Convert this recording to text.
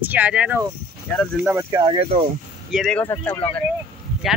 आ जाए तो यार, अब जिंदा बच के आ गए तो। ये देखो सस्ता ब्लॉगर। यार।